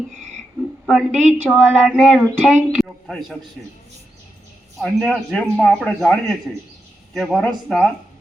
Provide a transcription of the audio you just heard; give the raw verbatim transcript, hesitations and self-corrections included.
Pandit Jawaharlal Nehru. Thank you. ઉપયોગ થઈ શકશે. અન્ય જેમમાં આપણે જાણીએ છીએ કે વર્ષના.